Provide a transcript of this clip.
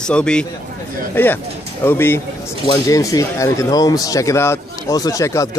Obi. Yeah, Obi, 1 James Street, Addington Homes. Check it out. Also check out.